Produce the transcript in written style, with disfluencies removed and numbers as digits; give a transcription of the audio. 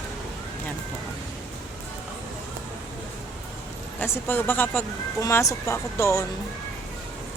Yan po. Kasi baka pag pumasok pa ako doon,